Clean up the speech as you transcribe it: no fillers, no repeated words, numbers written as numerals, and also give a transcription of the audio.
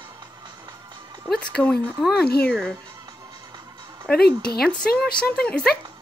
What's going on here? Are they dancing or something? Is that